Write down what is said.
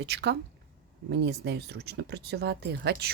Мені з нею зручно працювати. Гачок.